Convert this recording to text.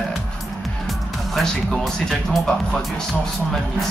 Après, j'ai commencé directement par produire sans même mixer.